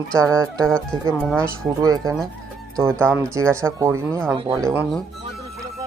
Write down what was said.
4000 টাকা থেকে মনে হয় শুরু এখানে। তো দাম জিজ্ঞাসা করিনি আর বলেও নি।